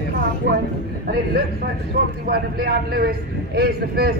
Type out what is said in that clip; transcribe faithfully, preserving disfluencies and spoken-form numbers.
Half one, and it looks like the Swansea one of Leanne Lewis is the first.